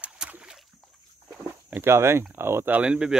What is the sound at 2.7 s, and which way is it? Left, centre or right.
Speech, centre.